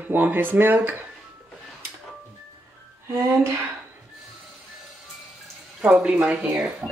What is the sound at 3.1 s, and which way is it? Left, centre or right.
Music, right.